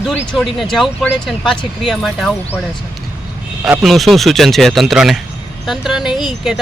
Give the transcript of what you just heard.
અધૂરી છોડીને જવું પડે છે અને પાછી ક્રિયા માટે આવવું પડે છે. આપનું શું સૂચન છે તંત્રને? તંત્રને એ કે.